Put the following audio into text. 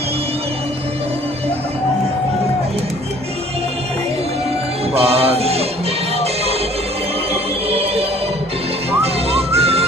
Come on.